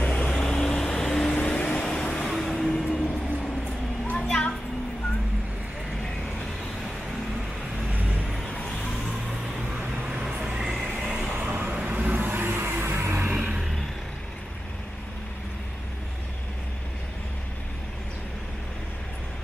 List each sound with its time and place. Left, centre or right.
0.0 s vehicle: left; by 2.9 s centre
4.1 s a sound: left
7.9 s vehicle: right
9.8 s vehicle: right
10.2 s vehicle: centre
11.2 s vehicle: right